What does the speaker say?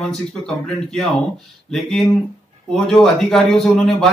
16 पे कंप्लेंट किया हूँ, लेकिन वो जो अधिकारियों से उन्होंने बात।